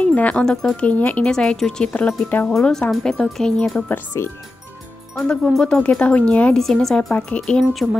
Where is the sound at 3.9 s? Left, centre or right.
Left.